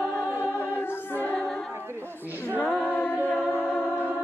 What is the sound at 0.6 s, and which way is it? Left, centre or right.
Choir, left.